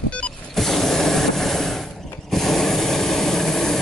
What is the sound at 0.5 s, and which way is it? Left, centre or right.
Mechanisms, centre.